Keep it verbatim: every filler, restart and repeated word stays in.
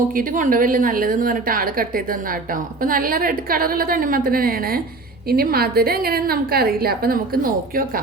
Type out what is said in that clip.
നോക്കിയിട്ട് കൊണ്ടുപോയില്ലേ നല്ലതെന്ന് പറഞ്ഞിട്ട് ആള് കട്ട് ചെയ്ത് തന്നാ കേട്ടോ. അപ്പോൾ നല്ല റെഡ് കളറുള്ള തണ്ണിമത്തൻ തന്നെയാണ്. ഇനി മധുരം എങ്ങനെയെന്ന് നമുക്കറിയില്ല. അപ്പം നമുക്ക് നോക്കി നോക്കാം.